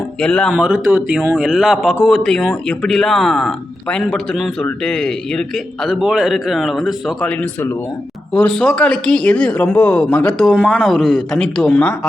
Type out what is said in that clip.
எல்லா மருத்துவத்தையும் எல்லா பக்குவத்தையும் எப்படிலாம் பயன்படுத்தணும்னு சொல்லிட்டு இருக்குது. அதுபோல் இருக்கிறவங்கள வந்து சோக்காளின்னு சொல்லுவோம். ஒரு சோக்காளிக்கு எது ரொம்ப மகத்துவமான ஒரு தனித்துவம்னா,